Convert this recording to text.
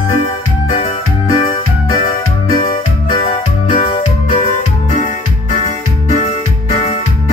(no speech)